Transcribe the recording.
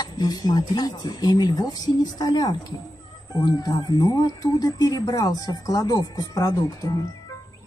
Но смотрите, Эмиль вовсе не в столярке. Он давно оттуда перебрался в кладовку с продуктами.